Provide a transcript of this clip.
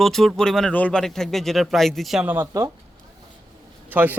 প্রচুর পরিমাণে role batik থাকবে, যেটার প্রাইস দিচ্ছি আমরা মাত্র 600।